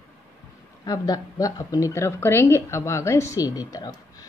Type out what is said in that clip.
अब धागा अपनी तरफ करेंगे। अब आ गए सीधी तरफ।